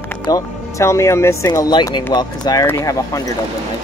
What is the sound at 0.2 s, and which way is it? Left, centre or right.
Speech, centre.